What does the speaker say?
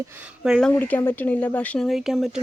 വെള്ളം കുടിക്കാൻ പറ്റണില്ല, ഭക്ഷണം കഴിക്കാൻ പറ്റണില്ല.